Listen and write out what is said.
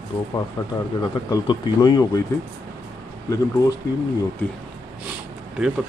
2 पास का टारगेट था, कल तो तीनों ही हो गई थी, लेकिन रोज़ 3 नहीं होती, ठीक है। तो।